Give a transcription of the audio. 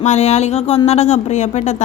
മലയാളികൾക്ക് ഒന്നടങ്കം പ്രിയപ്പെട്ട.